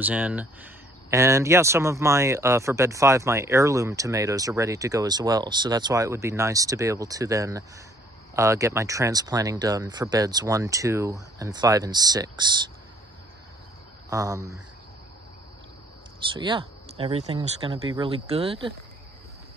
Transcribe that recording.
In. And yeah, some of my, for bed 5, my heirloom tomatoes are ready to go as well. So that's why it would be nice to be able to then get my transplanting done for beds 1, 2, and 5 and 6. So yeah, everything's going to be really good.